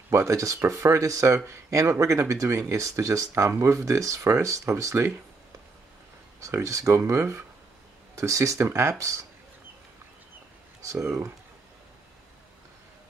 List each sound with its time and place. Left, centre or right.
0.1 s speech: right
6.4 s speech: right
11.1 s speech: right